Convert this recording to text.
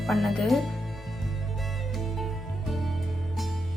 பண்ணது.